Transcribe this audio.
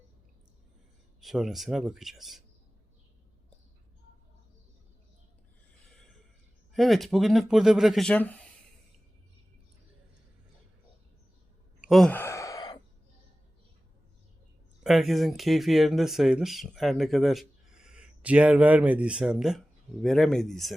Sonrasına bakacağız. Evet, bugünlük burada bırakacağım. Oh. Herkesin keyfi yerinde sayılır. Her ne kadar ciğer vermediysem de, veremediysem.